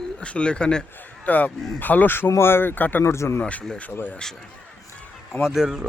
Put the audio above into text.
আসলে এখানে একটা ভালো সময় কাটানোর জন্য আসলে সবাই আসে। আমাদের।